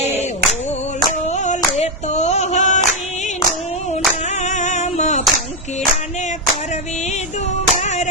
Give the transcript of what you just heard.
ઓલો લેતો હરિનું નામ, પંખીડાને કરવી.